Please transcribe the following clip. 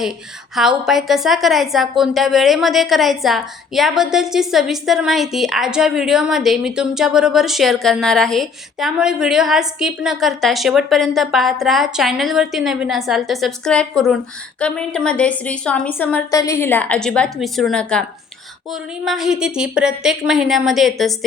हा उपाय कसा करायचा, कोणत्या वेळेमध्ये करायचा याबद्दलची सविस्तर माहिती आज या व्हिडिओमध्ये मी तुमच्याबरोबर शेअर करणार आहे. त्यामुळे व्हिडिओ हा स्किप न करता शेवटपर्यंत पाहत राहा. चॅनलवरती नवीन असाल तर सबस्क्राईब करून कमेंटमध्ये श्री स्वामी समर्थ लिहिला अजिबात विसरू नका. पौर्णिमा ही तिथी प्रत्येक महिन्यामध्ये येत असते.